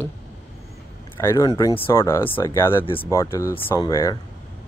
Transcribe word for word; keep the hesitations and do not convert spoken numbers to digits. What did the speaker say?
I don't drink sodas. I gathered this bottle somewhere.